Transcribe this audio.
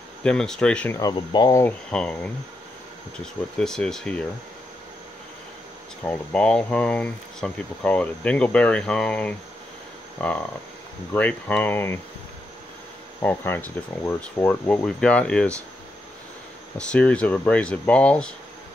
Demonstration of a ball hone, which is what this is here. It's called a ball hone. Some people call it a dingleberry hone, grape hone, all kinds of different words for it. What we've got is a series of abrasive balls.